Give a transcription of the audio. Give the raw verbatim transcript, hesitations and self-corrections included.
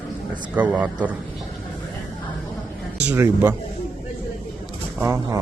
Ескалатор. Ж риба. Ага.